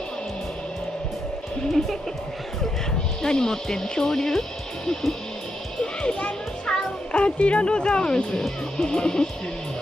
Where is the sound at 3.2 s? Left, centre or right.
Centre.